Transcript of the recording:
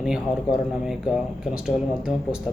হরকর নামে এক কনস্টেবলের মাধ্যমে প্রস্তাব।